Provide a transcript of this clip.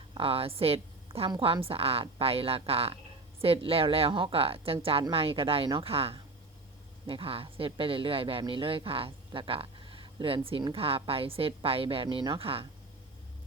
เช็ดทำความสะอาดไปแล้วก็เช็ดแล้วแล้วเราก็จั่งจัดใหม่ก็ได้เนาะค่ะ นี่ค่ะเช็ดไปเรื่อยๆแบบนี้เลยค่ะ แล้วก็ เลื่อนสินค้าไปเช็ดไปแบบนี้เนาะค่ะ